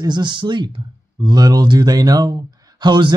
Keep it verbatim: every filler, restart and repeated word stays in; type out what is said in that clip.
Is asleep. Little do they know, Jose.